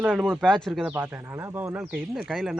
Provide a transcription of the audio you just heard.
2-3 batch இருக்கிறத பார்த்தேன் நான். அப்போ ஒரு நாள் என்ன கையில் என்ன?